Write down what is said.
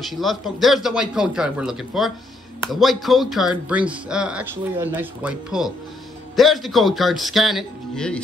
She loves Pokemon. There's the white code card we're looking for. The white code card brings actually a nice white pull. There's the code card. Scan it. Here you